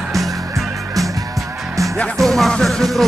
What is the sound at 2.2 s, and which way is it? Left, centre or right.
Music, centre.